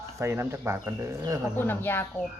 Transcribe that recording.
ใส่น้ำจักบาทกันเด้อ ข้าวปุ้นน้ำยากบ